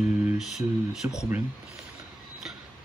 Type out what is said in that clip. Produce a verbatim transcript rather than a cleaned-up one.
ce, ce problème.